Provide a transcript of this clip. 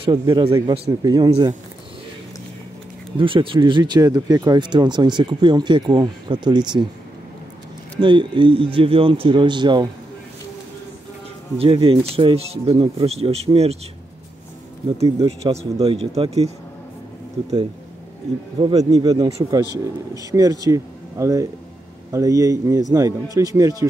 Odbiera za ich własne pieniądze. Duszę, czyli życie, do piekła ich wtrącą. Oni sobie kupują piekło, katolicy. No i 9 rozdział, 9, 6, będą prosić o śmierć. Do tych dość czasów dojdzie takich tutaj. I w owe dni będą szukać śmierci, ale jej nie znajdą. Czyli śmierci już.